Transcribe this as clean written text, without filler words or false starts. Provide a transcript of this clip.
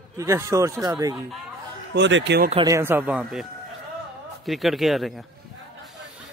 ठीक है, शोर शराबे की। वो देखें, वो खड़े हैं सब वहाँ पे, क्रिकेट खेल रहे हैं।